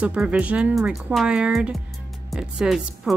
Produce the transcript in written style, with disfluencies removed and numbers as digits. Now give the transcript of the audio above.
Supervision required. It says